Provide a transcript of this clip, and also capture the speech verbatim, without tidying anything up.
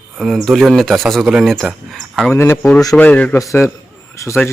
দলীয় নেতা, শাসক দলের নেতা, আগামী দিনে পৌরসভায় রেড ক্রসের সোসাইটি।